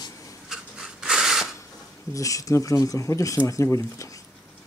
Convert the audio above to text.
Защитная пленка. Будем снимать? Не будем потом.